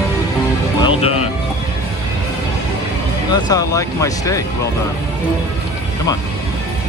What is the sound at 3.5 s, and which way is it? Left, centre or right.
Speech, centre.